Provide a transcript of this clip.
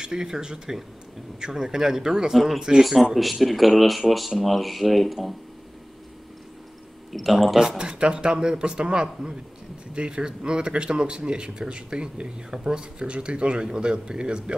Ферзь g3. Черные коня не берут, а слон на c4. Слон c4, король h8, hg там. И там атака. Там, наверное, просто мат. Ну, идея ферзь. Ну, это, конечно, много сильнее, чем ферзь g3. Никаких вопросов. Ферзь g3 тоже, видимо, дает перевес белым.